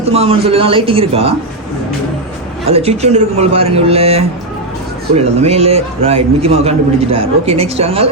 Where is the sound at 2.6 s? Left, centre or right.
Centre.